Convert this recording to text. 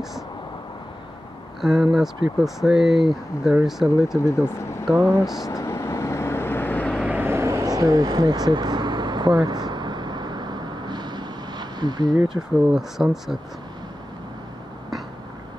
And as people say, there is a little bit of dust, so it makes it quite beautiful sunset.